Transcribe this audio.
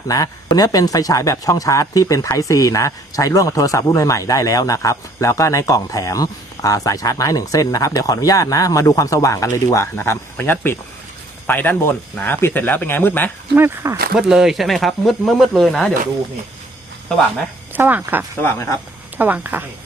นะตัวนี้เป็นไฟฉายแบบช่องชาร์จที่เป็น Type C นะ ใช้ร่วมกับโทรศัพท์รุ่นใหม่ๆได้แล้วนะครับ แล้วก็ในกล่องแถมสายชาร์จมาให้หนึ่งเส้นนะครับ เดี๋ยวขออนุญาตนะ มาดูความสว่างกันเลยดีกว่านะครับขออนุญาตปิดไฟด้านบนนะ ปิดเสร็จแล้วเป็นไงมืดไหม มืดค่ะ มืดเลยใช่ไหมครับมืดมืดมืดเลยนะ เดี๋ยวดูนี่ สว่างไหม สว่างค่ะ สว่างไหมครับ สว่างค่ะ